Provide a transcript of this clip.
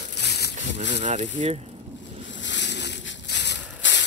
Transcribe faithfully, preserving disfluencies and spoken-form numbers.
Come in and out of here.